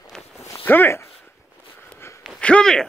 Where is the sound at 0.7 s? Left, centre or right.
Left.